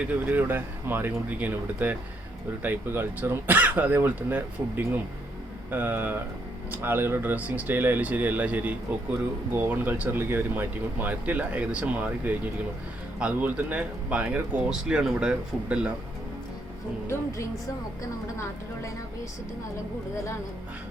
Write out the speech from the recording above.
ഇവർ ഇവിടെ മാറിക്കൊണ്ടിരിക്കുകയാണ്. ഇവിടുത്തെ ഒരു ടൈപ്പ് കൾച്ചറും അതേപോലെ തന്നെ ഫുഡിങ്ങും ആളുകളുടെ ഡ്രസ്സിങ് സ്റ്റൈലായാലും ശരി, എല്ലാം ശരി, ഒക്കെ ഒരു ഗോവൻ കൾച്ചറിലേക്ക് അവർ മാറ്റില്ല, ഏകദേശം മാറി കഴിഞ്ഞിരിക്കുന്നു. അതുപോലെ തന്നെ ഭയങ്കര കോസ്റ്റ്ലിയാണ് ഇവിടെ ഫുഡെല്ലാം. ഫുഡും ഡ്രിങ്ക്സും ഒക്കെ നമ്മുടെ നാട്ടിലുള്ളതിനെ അപേക്ഷിച്ചിട്ട് നല്ല കൂടുതലാണ്.